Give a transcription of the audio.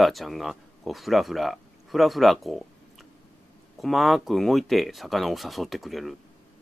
ーちゃんがこうふらふらふらふらこう細かく動いて魚を誘ってくれる。